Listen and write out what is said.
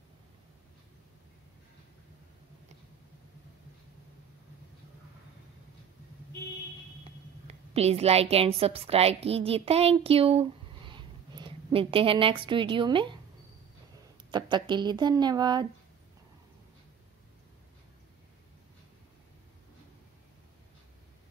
Please like and subscribe कीजिए। Thank you. मिलते हैं नेक्स्ट वीडियो में, तब तक के लिए धन्यवाद।